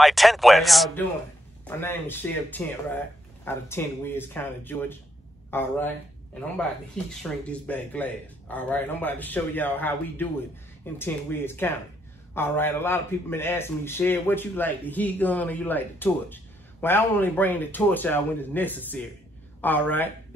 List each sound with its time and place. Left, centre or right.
0.0 s a man's voice: centre
7.0 s a man's voice: centre